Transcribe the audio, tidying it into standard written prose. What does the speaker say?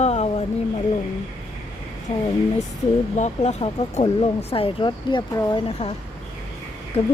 เอาอันนี้มาลง พอไม่ซื้อบล็อกแล้วเขาก็ขนลงใส่รถเรียบร้อยนะคะ กระเบื้อง